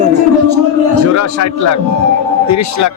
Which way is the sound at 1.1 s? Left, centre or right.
Left.